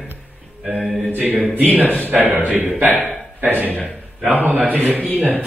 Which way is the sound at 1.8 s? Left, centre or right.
Left.